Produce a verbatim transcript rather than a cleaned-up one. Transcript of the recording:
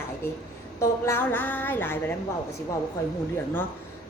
ายเด้ตกลาวหลายหลายไปแล้วเว้าก็สิเว้าบ่ค่อยฮู้เรื่องเนาะ.